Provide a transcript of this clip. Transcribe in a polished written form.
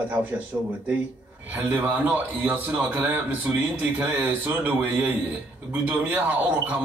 Hawshaas soo waday. Xildhibaano iyo sidoo kale mas-uuliyiintii kale ee soo dhoweeyey guddoomiyaha ururka.